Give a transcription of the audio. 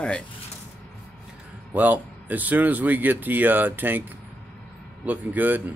All right. Well, as soon as we get the tank looking good and